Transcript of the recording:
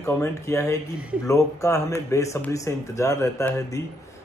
Comment किया है कि ब्लॉग का हमें बेसब्री से इंतजार रहता है दी।